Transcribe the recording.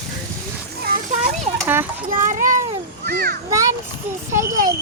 Abi, Heh. Yarın ben size.